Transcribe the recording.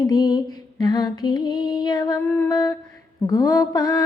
నాకీయవమ్మ. గోపా.